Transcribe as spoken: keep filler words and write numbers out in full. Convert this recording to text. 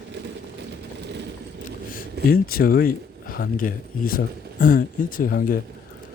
인체의 한계, 이석, 인체의 한계.